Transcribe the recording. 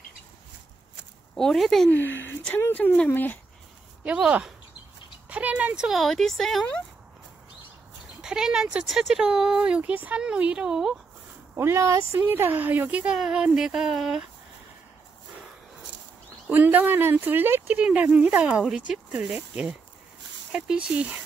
오래된 청중나무에 여보, 타래난초가 어디 있어요? 타래난초 찾으러 여기 산 위로 올라왔습니다. 여기가 내가 운동하는 둘레길이랍니다. 우리 집 둘레길. 햇빛이.